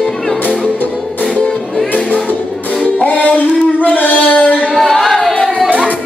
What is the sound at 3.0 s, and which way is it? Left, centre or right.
Music, left.